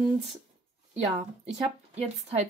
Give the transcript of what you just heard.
Und ja, ich habe jetzt halt